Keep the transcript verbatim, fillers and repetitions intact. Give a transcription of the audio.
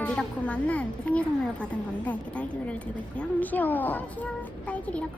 리라쿠마는 생일 선물로 받은 건데 이렇게 딸기를 들고 있고요. 귀여워. 아, 귀여워. 딸기.